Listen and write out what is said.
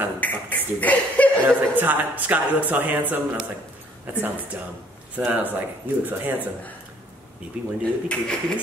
Sounded fucking stupid. And I was like, Todd, Scott, you look so handsome. And I was like, that sounds dumb. So then I was like, you look so handsome. Maybe one day you'll be good looking.